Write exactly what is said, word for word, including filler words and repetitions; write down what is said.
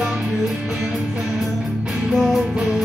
Darkness and evil.